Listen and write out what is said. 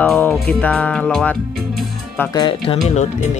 Kalau kita load pakai dummy load ini.